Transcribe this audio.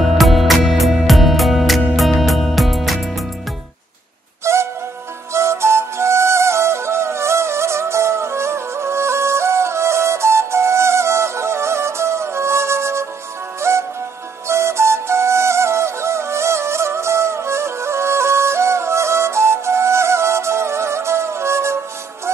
(no speech)